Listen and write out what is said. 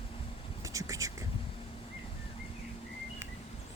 Küçük küçük.